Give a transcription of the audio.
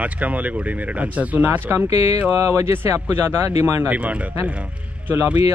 नाच काम वाले घोड़े मेरे डांस। अच्छा, तो नाच काम के वजह से आपको ज़्यादा डिमांड आता है, डिमांड आता है, हाँ। चलो अभी।